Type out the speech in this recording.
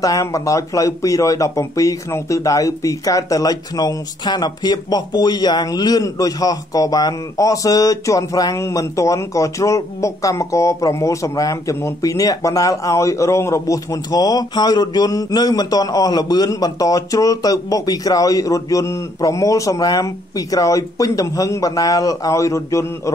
តាមបណ្ដោយផ្លូវ217ក្នុងទិសដៅពីកើតទៅលិចក្នុងស្ថានភាពបោះពួយយ៉ាងលឿនដូចហោះក៏បានអកសើជាន់ហ្វ្រាំងមិនទាន់ក៏ជ្រុលបុកកម្មករប្រមូលសំរាមចំនួន2នាក់បណ្ដាលឲ្យរងរបួសធ្ងន់ធ្ងរហើយរថយន្តនៅមិនទាន់អស់ល្បឿនបន្តជ្រុលទៅបុកពីក្រោយរថយន្តប្រមូលសំរាមពីក្រោយពេញទំហឹងបណ្ដាលឲ្យរថយន្ត។